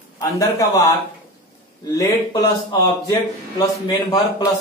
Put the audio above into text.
अंदर का वाक्य let plus object plus main verb plus।